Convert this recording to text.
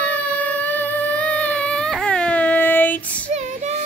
Night.